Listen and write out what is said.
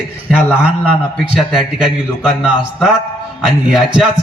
ह्या लहान लहान अपेक्षा त्या ठिकाणी लोकांना असतात आणि याच्याच.